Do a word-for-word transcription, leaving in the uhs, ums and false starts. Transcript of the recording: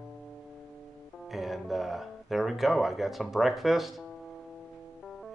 And uh, there we go. I got some breakfast.